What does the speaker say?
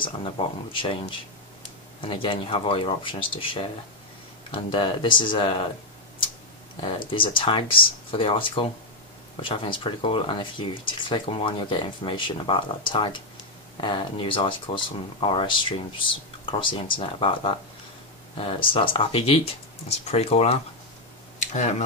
And the bottom will change. And again, you have all your options to share. And this is these are tags for the article, which I think is pretty cool. And if you click on one, you'll get information about that tag, news articles from RS streams across the internet about that. So that's Appygeek. It's a pretty cool app.